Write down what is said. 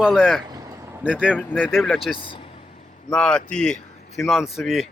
Але не дивлячись на ті фінансові